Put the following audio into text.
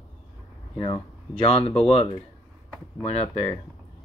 You know, John the Beloved went up there.